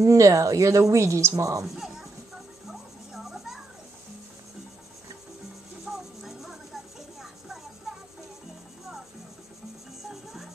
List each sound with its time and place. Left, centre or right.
0.0 s speech: right
2.7 s a sound: centre
5.9 s music: centre
10.0 s music: centre